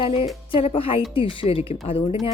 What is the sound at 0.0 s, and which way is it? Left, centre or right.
Speech, centre.